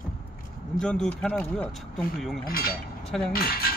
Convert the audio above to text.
운전도 편하고요. 작동도 용이합니다. 차량이.